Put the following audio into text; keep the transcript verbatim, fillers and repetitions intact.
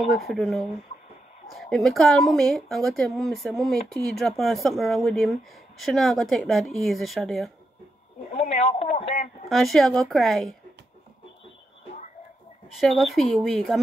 What we do now? If me call mommy and go tell mommy say mommy tea drop and something wrong with him, she not gonna take that easy, Shadia. Mommy, I'll come up then. And she a go cry. She a go feel weak. I